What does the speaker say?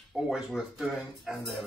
Always worth doing, and there